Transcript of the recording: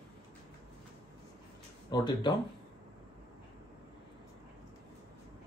Note it down.